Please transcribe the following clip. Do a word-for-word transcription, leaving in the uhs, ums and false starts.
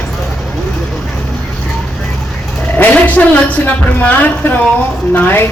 ఎలక్షన్లు వచ్చినప్పుడు మాత్రం నాయకులు.